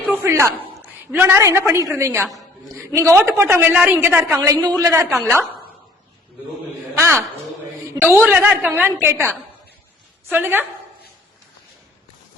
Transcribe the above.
Proof இல்ல. இவ்வளவு நேரம் என்ன பண்ணிட்டு இருந்தீங்க? நீங்க ஓட்டு போட்டவங்க எல்லாரும் இங்கதான் இருக்காங்களா? இங்க ஊர்ல தான் இருக்காங்களா? இந்த ஊர்ல தான் இருக்காங்களான்னு கேட்டேன். சொல்லுங்க.